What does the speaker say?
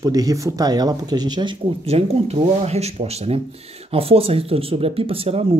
Poder refutar ela, porque a gente já encontrou a resposta, né? A força resultante sobre a pipa será nula.